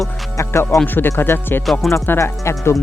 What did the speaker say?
একটা অংশ দেখা যাচ্ছে, তখন আপনারা একদম।